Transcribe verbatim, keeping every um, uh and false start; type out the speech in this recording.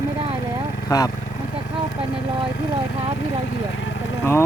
ไม่ได้แล้ว ครับ มันจะเข้าไปในรอยที่รอยเท้าที่เราเหยียบมันจะลง อ๋อ